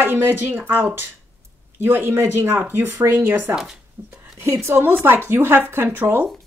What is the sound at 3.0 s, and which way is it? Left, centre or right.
A woman's voice, right.